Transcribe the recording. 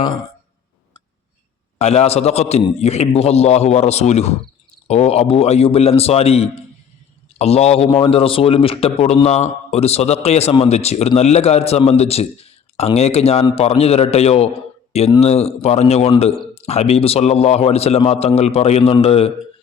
അലാ സദഖത്തിൻ യുഹിബ്ബുഹല്ലാഹു വറസൂലുഹു. ഓ അബൂ അയ്യൂബുൽ അൻസാരി, അള്ളാഹും അവന്റെ റസൂലും ഇഷ്ടപ്പെടുന്ന ഒരു സദഖയെ സംബന്ധിച്ച്, ഒരു നല്ല കാര്യത്തെ സംബന്ധിച്ച് അങ്ങേക്ക് ഞാൻ പറഞ്ഞു തരട്ടെയോ എന്ന് പറഞ്ഞുകൊണ്ട് ഹബീബ് സല്ലല്ലാഹു അലൈഹി വസല്ലമ തങ്ങൾ പറയുന്നുണ്ട്.